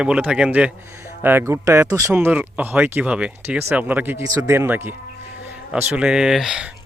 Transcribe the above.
বলে থাকেন যে গুড়টা এত সুন্দর হয় কিভাবে, ঠিক আছে, আপনারা কি কিছু দেন নাকি? আসলে।